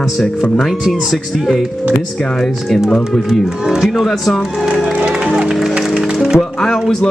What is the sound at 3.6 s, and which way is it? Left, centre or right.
Speech, centre.